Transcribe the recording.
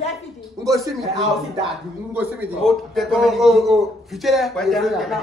Un gosín mi din. Un gosín mi din. Vǐ ce lɛ́ɛ.